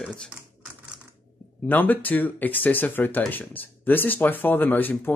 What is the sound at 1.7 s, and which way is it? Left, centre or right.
Speech, left.